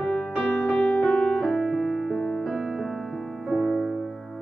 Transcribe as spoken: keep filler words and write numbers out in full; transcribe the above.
(no speech)